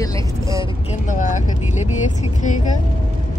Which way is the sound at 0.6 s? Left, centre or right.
Centre.